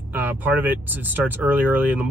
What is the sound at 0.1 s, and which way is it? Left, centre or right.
Speech, centre.